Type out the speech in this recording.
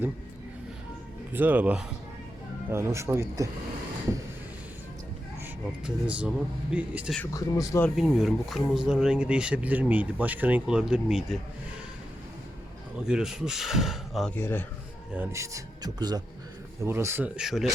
Güzel araba. Yani hoşuma gitti. Şu baktığınız zaman bir işte şu kırmızılar bilmiyorum. Bu kırmızıların rengi değişebilir miydi? Başka renk olabilir miydi? Ama görüyorsunuz AGR yani işte çok güzel. Ve burası şöyle.